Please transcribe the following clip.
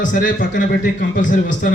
సరే పక్కన పెట్టి కంపల్సరీ వస్తాను.